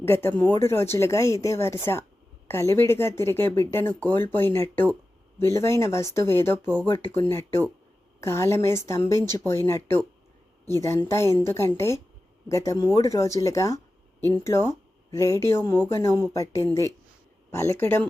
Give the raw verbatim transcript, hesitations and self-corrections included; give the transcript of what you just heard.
గత మూడు రోజులుగా ఇదే వరుస. కలివిడిగా తిరిగే బిడ్డను కోల్పోయినట్టు, విలువైన వస్తువేదో పోగొట్టుకున్నట్టు, కాలమే స్తంభించిపోయినట్టు. ఇదంతా ఎందుకంటే గత మూడు రోజులుగా ఇంట్లో రేడియో మూగనోము పట్టింది. పలకడం.